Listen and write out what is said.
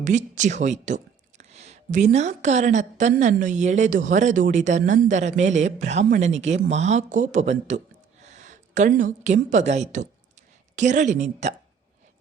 ಬಿಚ್ಚಿ ಹೋಯಿತು. ವಿನಾಕಾರಣ ತನ್ನನ್ನು ಎಳೆದು ಹೊರದೂಡಿದ ನಂದರ ಮೇಲೆ ಬ್ರಾಹ್ಮಣನಿಗೆ ಮಹಾಕೋಪ ಬಂತು. ಕಣ್ಣು ಕೆಂಪಗಾಯಿತು. ಕೆರಳಿ ನಿಂತ.